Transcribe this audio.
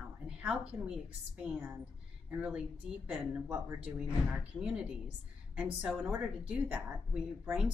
And how can we expand and really deepen what we're doing in our communities? And so in order to do that, we brainstormed.